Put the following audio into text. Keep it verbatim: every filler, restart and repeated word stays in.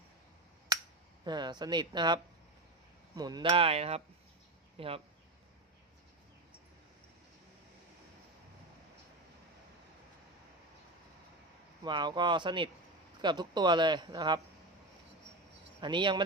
อ่าสนิทนะครับ หมุนได้นะครับ นี่ครับ วาล์วก็สนิทเกือบทุกตัวเลยนะครับ อันนี้ยังไม่